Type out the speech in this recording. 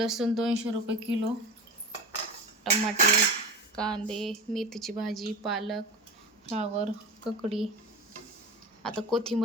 लसूण 200 रुपये किलो. टमाटे, कांदे, मेथीची भाजी, पालक, फ्लावर, ककडी. आता कोथिंबीर.